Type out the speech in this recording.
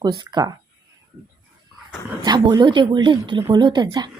कुसका. जा, बोलवते गोल्डन, तुला बोलवतात, जा.